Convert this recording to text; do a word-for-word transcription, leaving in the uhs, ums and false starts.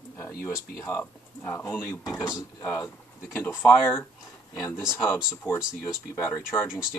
uh, U S B hub, uh, only because uh, the Kindle Fire and this hub supports the U S B battery charging stand.